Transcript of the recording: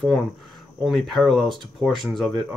Form, only parallels to portions of it.